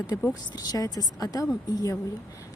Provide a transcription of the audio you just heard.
Де Бог зустрічається з Адамом і Євою.